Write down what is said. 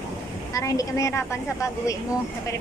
Para hindi ka mahirapan sa pag-uwi mo sa Pilipinas.